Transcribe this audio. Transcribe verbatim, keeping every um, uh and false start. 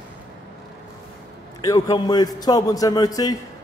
It'll come with twelve months M O T.